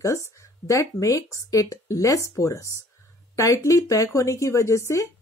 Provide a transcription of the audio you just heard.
That makes it less porous. Tightly pack होने की वजह से।